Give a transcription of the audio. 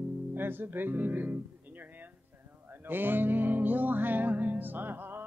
As a baby. In your hands, I know. In your hands. My heart.